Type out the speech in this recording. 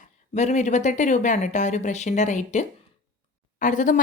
വെറും 28 രൂപയാണ് കേട്ടോ ആ ഒരു ബ്രഷിന്റെ റേറ്റ്. അടുത്തത്.